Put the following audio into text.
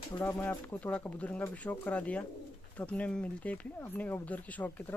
थोड़ा मैं आपको थोड़ा कबूतरों का भी शौक करा दिया। तो अपने मिलते हैं फिर अपने कबूतर के शौक की तरफ।